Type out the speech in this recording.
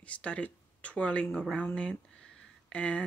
He started twirling around it, and